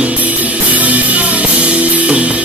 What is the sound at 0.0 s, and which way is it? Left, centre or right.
Music, right.